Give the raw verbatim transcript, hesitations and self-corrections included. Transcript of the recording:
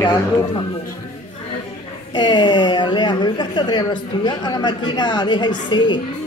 Dorma pò. E l'è a che sta dré a la stüa, alla mattina de sei.